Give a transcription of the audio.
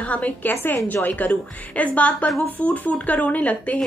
मैं कैसे एंजॉय करूं। इस बात पर वो फूट फूट कर रोने लगते हैं।